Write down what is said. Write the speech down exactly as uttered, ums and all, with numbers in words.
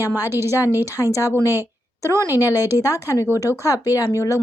မှာအတည်တကျနေထိုင်ကြဖို့နဲ့သူတို့အနေနဲ့လည်းဒေသခံတွေကိုဒုက္ခပေးတာမျိုးလုပ်